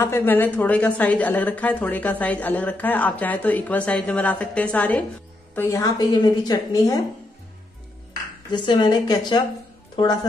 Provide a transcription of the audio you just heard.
यहाँ पे मैंने थोड़े का साइज अलग रखा है, थोड़े का साइज अलग रखा है। आप चाहे तो इक्वल साइज में बना सकते हैं सारे। तो यहाँ पे ये मेरी चटनी है, जिससे मैंने केचप, थोड़ा सा।